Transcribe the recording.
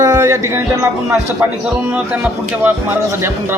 या ठिकाणी त्यांना आपण नाश्ता पाणी करून त्यांना पुढच्या मार्गासाठी आपण.